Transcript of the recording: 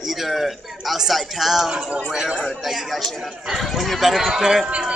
Either outside town or wherever that you guys should have. When you're better prepared.